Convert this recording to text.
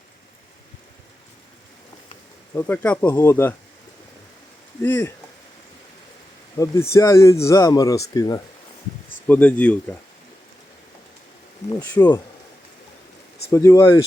Отака погода. І обіцяють заморозки з понеділка. Ну що, сподіваюсь,